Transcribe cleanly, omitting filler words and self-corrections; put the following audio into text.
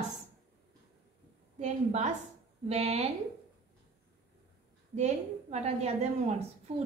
Then bus, van, then what are the other modes? Foot.